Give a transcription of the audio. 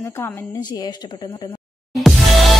കമൻറ്റും ചെയ്യാൻ ഇഷ്ടപ്പെട്ടു.